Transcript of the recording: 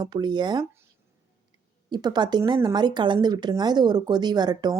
புளியை. இப்போ பார்த்திங்கன்னா இந்த மாதிரி கலந்து விட்டுருங்க. இது ஒரு கொதி வரட்டும்.